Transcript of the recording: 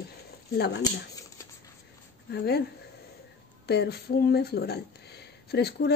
Lavanda. A ver, perfume floral. Frescura.